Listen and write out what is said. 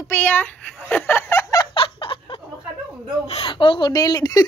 Pia. Makadumdum. O, kung dili.